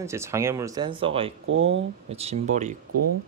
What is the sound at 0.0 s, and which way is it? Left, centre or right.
Speech, centre.